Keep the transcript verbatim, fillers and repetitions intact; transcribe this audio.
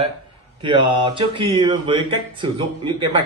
Thì uh, trước khi với cách sử dụng những cái mạch.